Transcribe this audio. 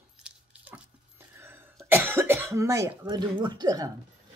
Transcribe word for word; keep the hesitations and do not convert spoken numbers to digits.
Maar ja, we doen het eraan.